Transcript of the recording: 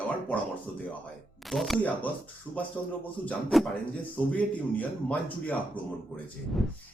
দেওয়ার পরামর্শ দেওয়া হয়। 10ই আগস্ট সুভাষচন্দ্র বসু জানতে পারেন যে সোভিয়েত ইউনিয়ন মাঞ্চুরিয়া আক্রমণ করেছে।